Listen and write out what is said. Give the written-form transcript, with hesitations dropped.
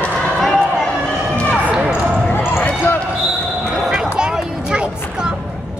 Hands up. I get it. Tight Scott.